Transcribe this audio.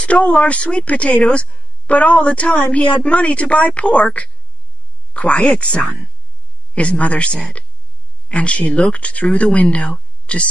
Stole our sweet potatoes, but all the time he had money to buy pork. "Quiet, son," his mother said, and she looked through the window to